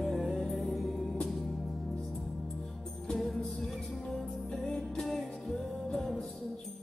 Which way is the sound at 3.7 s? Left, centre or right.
Centre.